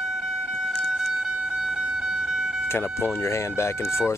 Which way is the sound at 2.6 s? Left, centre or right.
Left.